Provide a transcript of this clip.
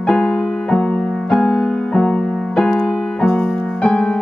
(no speech)